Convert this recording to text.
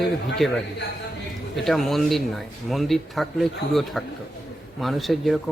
ভিটে বাড়ি, এটা মন্দির নয়। মন্দির থাকলে চূড়ো থাকতো। মানুষের যেরকম।